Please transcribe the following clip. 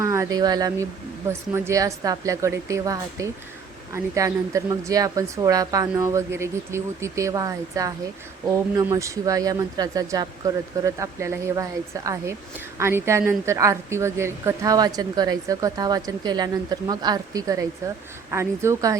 महादेवाला मी भस्म जे असतं आपल्याकडे ते वाहते आणि त्यानंतर मग जे आपण 16 पानं वगैरे घेतली होती ते वाहायचं आहे. ओम नम शिवाय या मंत्राचा जाप करत करत आपल्याला हे वाहायचं आहे. आणि त्यानंतर आरती वगैरे कथा वाचन करायचं. कथा वाचन केल्यानंतर मग आरती करायचं आणि जो काही.